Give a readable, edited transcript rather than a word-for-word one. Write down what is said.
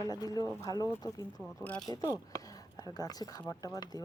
দিলেও ভালো হতো, কিন্তু অত রাতে তো আর গাছে খাবার টাবার দেওয়া।